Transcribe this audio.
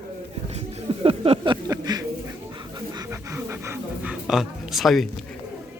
아, 사위.